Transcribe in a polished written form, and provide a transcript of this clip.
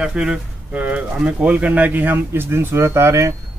या फिर हमें कॉल करना है कि हम इस दिन सूरत आ रहे हैं।